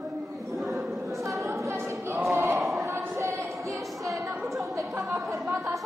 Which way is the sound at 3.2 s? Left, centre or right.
Right.